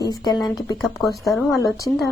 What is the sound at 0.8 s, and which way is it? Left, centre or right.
Speech, centre.